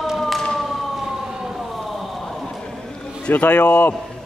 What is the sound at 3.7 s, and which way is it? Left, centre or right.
Speech, left.